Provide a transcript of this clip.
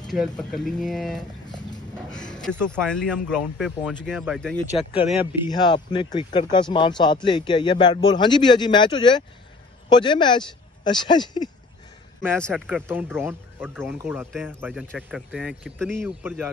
चल पकड़ लिए हैं। तो फाइनली हम ग्राउंड पे पहुंच गए हैं भाईजान। ये चेक कर रहे हैं, बीहा अपने क्रिकेट का सामान साथ लेके आई है, बैट बॉल। हाँ जी भैया जी, मैच हो जाए, हो जाए मैच। अच्छा जी, मैं सेट करता हूँ ड्रोन और ड्रोन को उड़ाते हैं भाईजान, चेक करते हैं कितनी ऊपर जा।